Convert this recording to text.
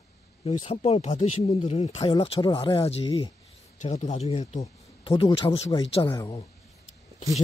여기 산벌 받으신 분들은 다 연락처를 알아야지 제가 또 나중에 또 도둑을 잡을 수가 있잖아요.